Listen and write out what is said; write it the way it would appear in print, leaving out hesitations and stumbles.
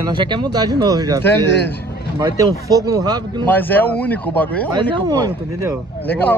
Nós já quer mudar de novo já. Entendi. Vai ter um fogo no rabo que não. Mas é único, o bagulho é único. Mas é único, entendeu? Legal.